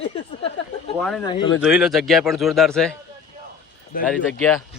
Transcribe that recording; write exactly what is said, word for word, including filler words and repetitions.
તમે જોઈ લો, જગ્યા પણ જોરદાર છે. સારી જગ્યા.